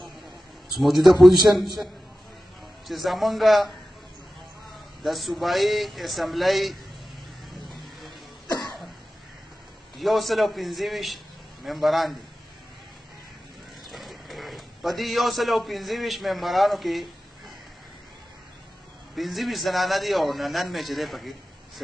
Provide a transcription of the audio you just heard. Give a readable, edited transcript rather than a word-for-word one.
اوس موجوده پوزیشن چې زمونږ د صوبایي اسمبلۍ 125 ممبران دي، په دې 125 ممبرانو کې 25 زنانه دي او 99 چې دی پکې.